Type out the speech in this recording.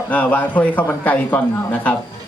วางถ้วยข้าวมันไก่ก่อนนะครับ